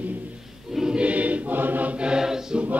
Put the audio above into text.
Ndị.